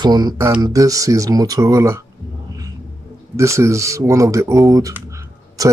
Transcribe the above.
Phone, and this is Motorola. This is one of the old.